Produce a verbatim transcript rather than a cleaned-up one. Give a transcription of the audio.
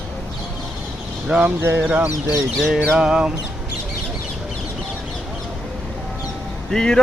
Ram Jay Ram Jay Jay Ram. Shri.